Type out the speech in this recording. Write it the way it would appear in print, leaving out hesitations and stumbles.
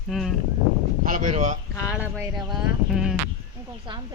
కాలభైరవ. కాళభైరవ, ఇంకొక స్వామి.